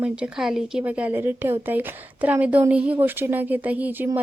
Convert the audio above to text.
म्हणजे खाली किंवा गॅलरीत ठेवता येईल. तर आम्ही दोन्हीही गोष्टी न घेता ही जी.